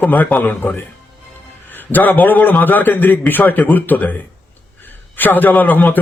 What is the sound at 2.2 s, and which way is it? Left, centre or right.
Speech, left.